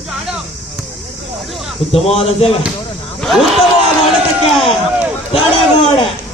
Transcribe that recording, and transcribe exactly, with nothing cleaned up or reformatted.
ಉತ್ತಮವಾದ ಸೇವೆ, ಉತ್ತಮವಾದ ಹೊಡೆತಕ್ಕೆ ತಡೆಗೋಡೆ.